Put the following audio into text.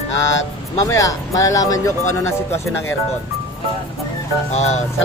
At mamaya, malalaman nyo kung ano na sitwasyon ng aircon. Oh,